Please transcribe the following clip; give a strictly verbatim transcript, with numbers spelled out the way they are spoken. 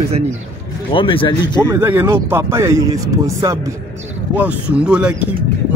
Eza nini? Problème ezali. Problème ezaki no papa ya irresponsable po asundolaki.